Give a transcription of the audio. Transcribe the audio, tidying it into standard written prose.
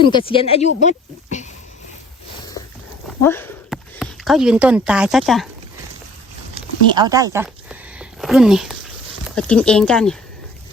เกษียณอายุหมด โอ้ย เขายืนต้นตายซะจ้ะ นี่เอาได้จ้ะ รุ่นนี้ ไปกินเองจ้ะนี่